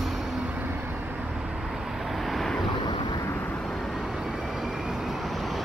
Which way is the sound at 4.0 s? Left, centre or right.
Centre.